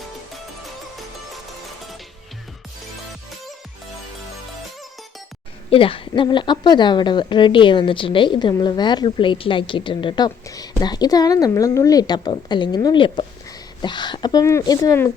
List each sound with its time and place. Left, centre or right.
5.7 s a woman's voice: left